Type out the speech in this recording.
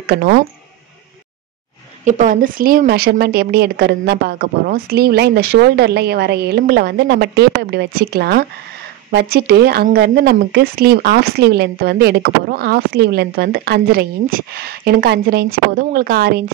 எடுக்கணும். இப்போ வந்து ஸ்லீவ் மெஷர்மெண்ட் எப்படி எடுக்கிறதுன்னு தான் பார்க்க போகிறோம். ஸ்லீவில் இந்த ஷோல்டரில் வர எலும்பில் வந்து நம்ம டேப்பை இப்படி வச்சுக்கலாம். வச்சுட்டு அங்கேருந்து நமக்கு sleeve of sleeve length வந்து எடுக்க போகிறோம். Of sleeve length வந்து 5.5 இன்ச். எனக்கு 5.5 இன்ச் போதும், உங்களுக்கு 6 இன்ச்.